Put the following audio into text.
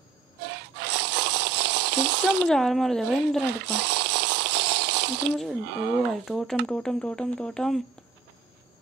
चुपचाप मुझे आर्मर दे भाई नेदरराइट का। तो मुझे ओ भाई totem totem totem totem.